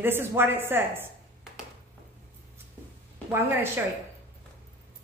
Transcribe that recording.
This is what it says. Well, I'm going to show you.